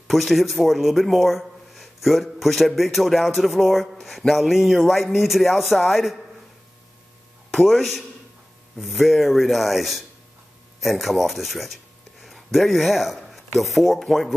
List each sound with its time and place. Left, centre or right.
0.1 s a man's voice: centre
7.5 s a man's voice: centre